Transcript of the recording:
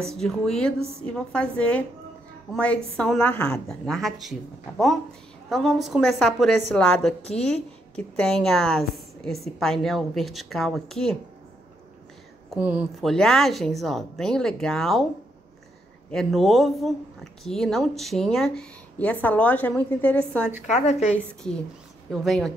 De ruídos e vou fazer uma edição narrativa, tá bom? Então, vamos começar por esse lado aqui, que tem esse painel vertical aqui, com folhagens, ó, bem legal. É novo aqui, não tinha. E essa loja é muito interessante. Cada vez que eu venho aqui,